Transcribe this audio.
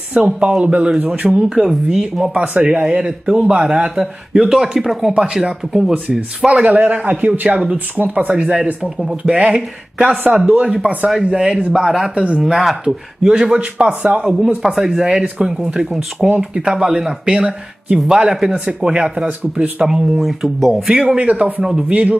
São Paulo, Belo Horizonte, eu nunca vi uma passagem aérea tão barata e eu tô aqui para compartilhar com vocês. Fala galera, aqui é o Thiago do descontopassagensaéreas.com.br, caçador de passagens aéreas baratas nato. E hoje eu vou te passar algumas passagens aéreas que eu encontrei com desconto, que tá valendo a pena, que vale a pena você correr atrás, que o preço tá muito bom. Fica comigo até o final do vídeo.